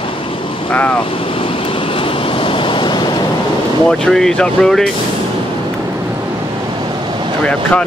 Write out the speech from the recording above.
Wow. More trees uprooted. And we have